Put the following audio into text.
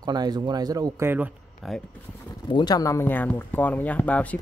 Con này dùng con này rất là ok luôn. Đấy, 450 ngàn một con nhá, bao ship.